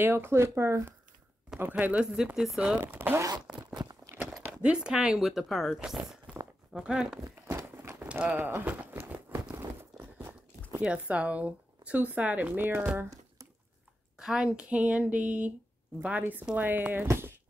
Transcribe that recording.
Nail clipper. Okay, let's zip this up. This came with the purse. Okay. Yeah, so two-sided mirror, cotton candy, body splash.